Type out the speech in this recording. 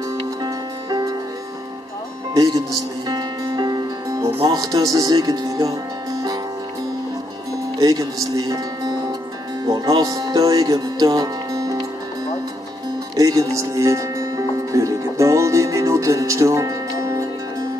Irgendein Lied, wo macht, dass es irgendwie geht. Irgendein Lied, wo Nacht an irgendeinem Tag. Irgendein Lied für irgend all die Minuten und Stunden.